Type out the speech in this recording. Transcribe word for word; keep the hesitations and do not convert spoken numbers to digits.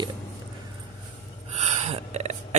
I